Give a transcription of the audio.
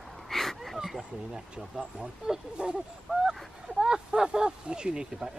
That's definitely a neck job, that one. Literally need to back.